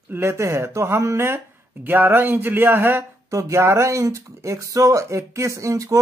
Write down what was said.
लेते हैं। तो हमने 11 इंच लिया है, तो 11 इंच 121 इंच को।